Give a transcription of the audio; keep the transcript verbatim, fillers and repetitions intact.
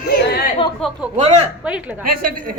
हो हो हो. बघितलं का?